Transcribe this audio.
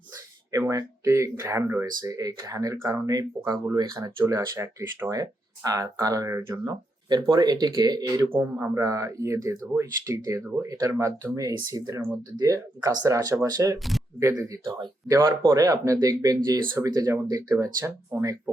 এবং একটি ঘ্রাণ রয়েছে, এই ঘ্রাণের কারণেই পোকাগুলো এখানে চলে আসে আকৃষ্ট হয়ে, আর কালারের জন্য। এরপরে এটিকে এইরকম আমরা ইয়ে দিয়ে দেবো, স্টিক দিয়ে দেবো। এটার মাধ্যমে এই ছিদ্রের মধ্যে দিয়ে গাছের আশেপাশে বেঁধে দিতে হয়। দেওয়ার পরে আপনি দেখবেন যে ছবিতে যেমন দেখতে পাচ্ছেন অনেক।